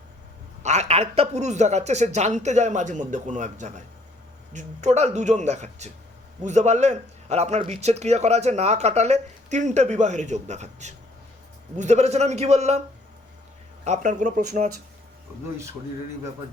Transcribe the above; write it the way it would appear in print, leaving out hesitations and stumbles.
আর আরেকটা পুরুষ দেখাচ্ছে, সে জানতে যায় মাঝে মধ্যে কোনো এক জায়গায়। টোটাল দুজন দেখাচ্ছে, বুঝতে পারলেন? আর আপনার বিচ্ছেদ ক্রিয়া করা আছে, না কাটালে তিনটে বিবাহের যোগ দেখাচ্ছে। বুঝতে পেরেছেন আমি কি বললাম? আপনার কোনো প্রশ্ন আছে? ওই শরীরেরই ব্যাপার।